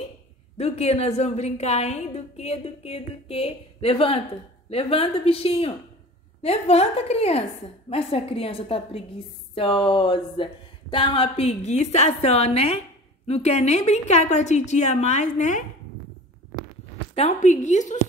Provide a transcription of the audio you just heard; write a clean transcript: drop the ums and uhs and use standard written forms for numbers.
Do que nós vamos brincar, hein? Do que, do que, do que? Levanta, levanta, bichinho. Levanta, criança. Mas essa criança tá preguiçosa. Tá uma preguiça só, né? Não quer nem brincar com a titia mais, né? Tá um preguiço.